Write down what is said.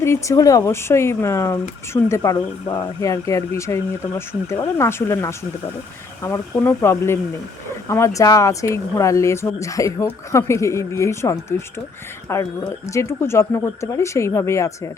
ইচ্ছে হলে অবশ্যই শুনতে পারো, বা হেয়ার কেয়ার বিষয় নিয়ে তোমরা শুনতে পারো, না শুনলে না শুনতে পারো, আমার কোনো প্রবলেম নেই। আমার যা আছে এই ঘোড়ার লেজ হোক যাই হোক, আমি এই নিয়েই সন্তুষ্ট। আর যেটুকু যত্ন করতে পারি সেইভাবেই আছে আর।